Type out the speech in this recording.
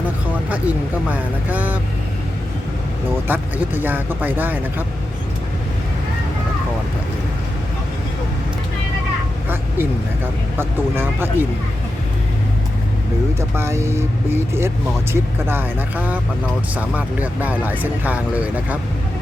นครพระอินทร์ก็มานะครับ โลตัสอยุธยาก็ไปได้นะครับ นครพระอินทร์ พระอินทร์นะครับ ประตูน้ำพระอินทร์ หรือจะไป BTS หมอชิดก็ได้นะครับเราสามารถเลือกได้หลายเส้นทางเลยนะครับ